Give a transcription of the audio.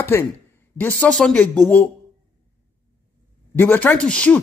Happened? They saw Sunday Igboho. They were trying to shoot.